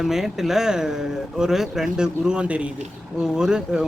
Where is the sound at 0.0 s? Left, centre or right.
Centre.